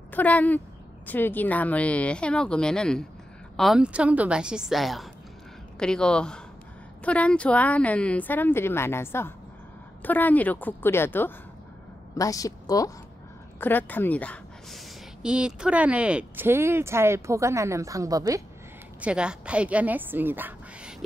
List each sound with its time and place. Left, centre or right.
0.1 s a woman's voice: centre